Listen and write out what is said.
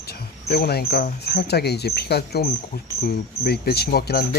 자, 빼고 나니까 살짝의 이제 피가 좀 맺힌 것 같긴 한데.